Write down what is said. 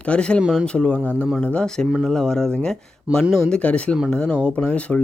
கரிசல் மண்ணுன்னு சொல்லுவாங்க, அந்த மண்ணு தான். செம்மண்ணெல்லாம் வராதுங்க. மண் வந்து கரிசல் மண்ணு தான் நான் ஓப்பனாகவே சொல்லி.